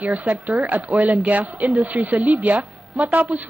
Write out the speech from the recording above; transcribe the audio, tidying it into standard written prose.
Care sector at oil and gas industry sa Libya matapos